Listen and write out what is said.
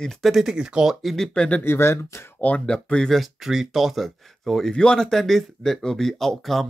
In statistics, it's called independent event on the previous three tosses. So if you understand this, that will be outcome.